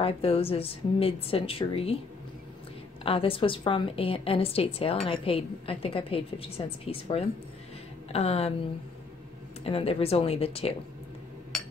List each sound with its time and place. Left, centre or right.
0.0 s a woman's voice: centre
3.0 s a woman's voice: centre
9.6 s a woman's voice: centre